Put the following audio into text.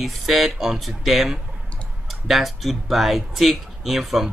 Said unto them that stood by, Take him from.